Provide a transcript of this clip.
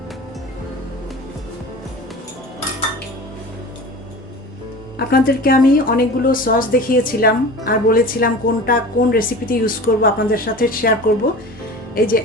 আপনাদেরকে আমি অনেকগুলো সস দেখিয়েছিলাম আর বলেছিলাম কোনটা কোন রেসিপিতে ইউজ করব, আপনাদের সাথে শেয়ার করব। এই যে।